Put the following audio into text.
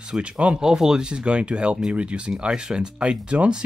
Switch on. Hopefully this is going to help me reducing eyestrains. I don't see